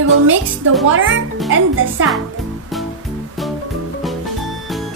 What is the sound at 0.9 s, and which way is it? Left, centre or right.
Speech, right.